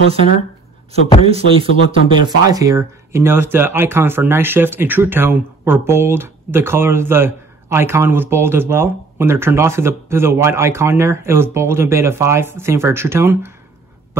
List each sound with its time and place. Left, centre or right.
1.2 s speech: centre